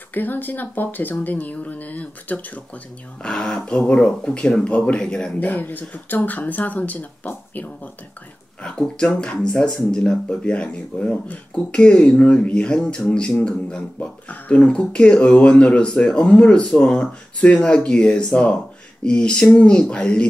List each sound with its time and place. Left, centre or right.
0.1 s speech: left
3.2 s speech: centre
5.5 s speech: left
8.6 s speech: centre